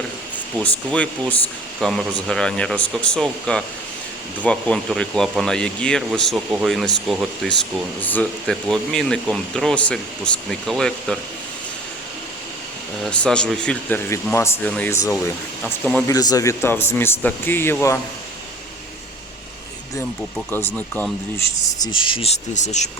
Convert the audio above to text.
Впуск-випуск, камеру згорання, розкоксовка, два контури клапана EGR високого і низького тиску з теплообмінником, дросель, впускний колектор, сажевий фільтр від масляної золи. Автомобіль завітав з міста Києва. Йдемо по показникам: 206 тисяч.